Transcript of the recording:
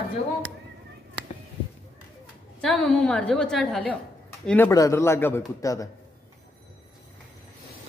चाह में मुंह मार जाओ, चाय ठा लियो। इन्हें बड़ा डर लगा भाई कुत्ता था।